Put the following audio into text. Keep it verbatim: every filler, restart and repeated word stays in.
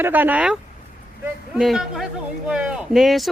가나요? 네, 그런다고 해서 온 거예요. 네.